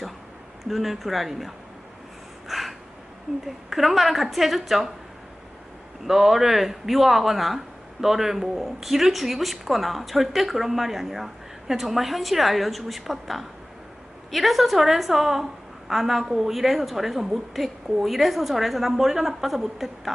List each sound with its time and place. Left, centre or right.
0.6 s speech: centre
2.5 s a sound: centre
3.4 s speech: centre
6.1 s speech: centre